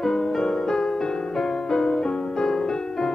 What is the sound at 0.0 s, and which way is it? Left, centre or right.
Music, centre.